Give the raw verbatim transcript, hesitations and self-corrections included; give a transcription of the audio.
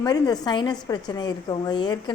மாதிரி இந்த சைனஸ் பிரச்சனை இருக்கவங்க, ஏற்கனவே.